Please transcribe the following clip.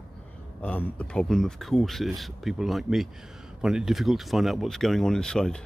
The problem, of course, is people like me find it difficult to find out what's going on inside